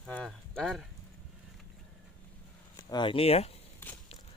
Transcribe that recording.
Nah, ntar. Nah, ini ya.